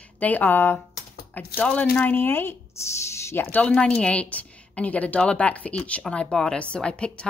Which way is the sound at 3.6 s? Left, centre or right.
Left.